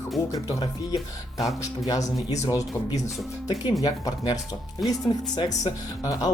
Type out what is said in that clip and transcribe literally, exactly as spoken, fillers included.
У криптографії також пов'язаний із розвитком бізнесу, таким як партнерство, лістинг C E X.